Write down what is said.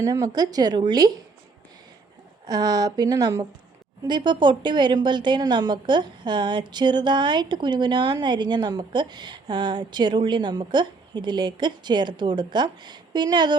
നമുക്ക് ചെറുള്ളി, പിന്നെ നമുക്ക് ഇതിപ്പോൾ പൊട്ടി വരുമ്പോഴത്തേന് നമുക്ക് ചെറുതായിട്ട് കുനുകുനാന്നരിഞ്ഞ നമുക്ക് ചെറുള്ളി നമുക്ക് ഇതിലേക്ക് ചേർത്ത് കൊടുക്കാം. പിന്നെ.